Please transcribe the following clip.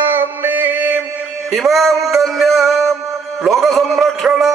ಇಮಾಂ ಕನ್ಯಾಂ ಲೋಕ ಸಂರಕ್ಷಣ.